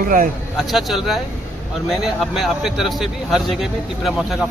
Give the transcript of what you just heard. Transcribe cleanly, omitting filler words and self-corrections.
अच्छा चल रहा है। और मैं अपने तरफ से भी हर जगह में तिपरा मोथा का।